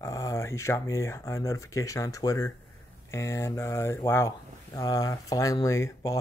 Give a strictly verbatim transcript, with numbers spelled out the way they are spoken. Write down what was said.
Uh, he shot me a notification on Twitter, and uh, wow, uh, finally Boston.